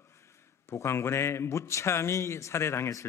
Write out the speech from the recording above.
북한군에 무참히 살해당했을.